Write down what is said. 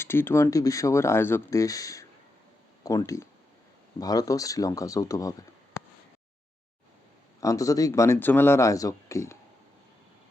টি-20 বিশ্বকাপের আয়োজক দেশ কোনটি? ভারত ও শ্রীলঙ্কা যৌথভাবে। আন্তর্জাতিক বাণিজ্য মেলার আয়োজক কে?